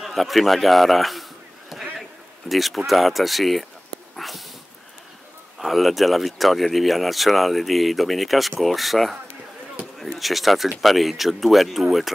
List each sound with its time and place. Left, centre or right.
0.0 s speech: centre
1.7 s a sound: centre
2.9 s speech: centre
4.2 s dog: centre
5.6 s speech: centre